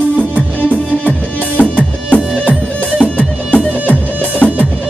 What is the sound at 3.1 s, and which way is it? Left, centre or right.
Music, left.